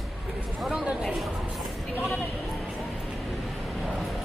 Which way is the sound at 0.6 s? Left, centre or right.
Centre.